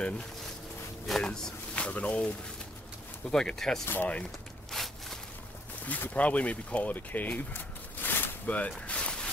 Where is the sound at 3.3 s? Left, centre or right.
Centre.